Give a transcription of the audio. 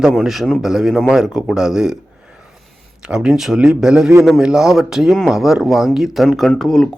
மனுஷனும் பலவீனமாக இருக்கக்கூடாது அப்படின்னு சொல்லி பலவீனம் எல்லாவற்றையும் அவர் வாங்கி தன் கண்ட்ரோலுக்கு.